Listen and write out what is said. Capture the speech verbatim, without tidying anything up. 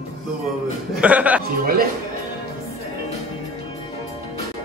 No mames. ¿Sí huele?